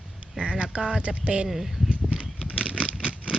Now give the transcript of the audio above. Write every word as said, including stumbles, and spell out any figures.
นะแล้วก็จะเป็น